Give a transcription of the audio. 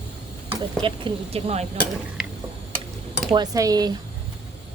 เปิดแก๊สขึ้นอีกจักหน่อยพี่น้องเอ้ย ขัวใส่